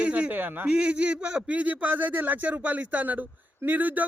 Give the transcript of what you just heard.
PG pass అయితే 1,00,000 రూపాయలు ఇస్తా అన్నాడు. నిరుద్యోగ.